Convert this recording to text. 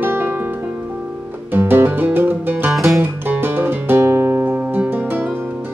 (no speech)